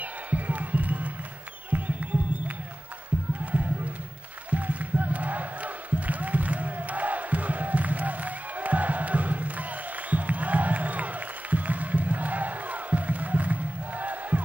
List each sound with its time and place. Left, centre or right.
0.0 s music: right
3.5 s a sound: right
4.5 s music: right